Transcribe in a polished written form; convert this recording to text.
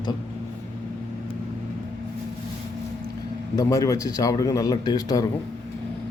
இந்த மாதிரி வச்சு சாப்பிடுங்க, நல்லா டேஸ்ட்டாக இருக்கும்.